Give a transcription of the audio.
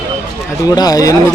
అది కూడా 8.